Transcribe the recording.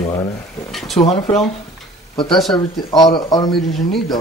200. 200 for them? But that's everything, all the meters you need though.